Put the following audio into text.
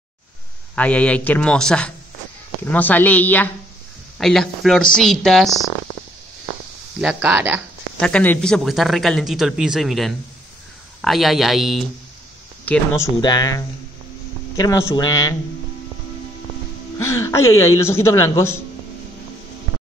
Ay, ay, ay, qué hermosa. Qué hermosa Leia. Ay, las florcitas. La cara. Está acá en el piso porque está recalentito el piso y miren. Ay, ay, ay. Qué hermosura. Qué hermosura. Ay, ay, ay, los ojitos blancos.